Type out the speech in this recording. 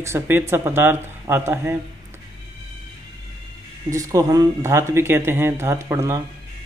एक सफ़ेद सा पदार्थ आता है जिसको हम धात भी कहते हैं, धात पड़ना।